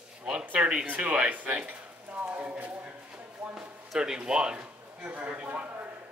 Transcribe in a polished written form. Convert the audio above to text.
132, I think. No, 31. 31.